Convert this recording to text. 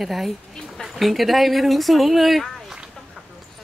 กระได ปีนกระไดไปสูงๆเลย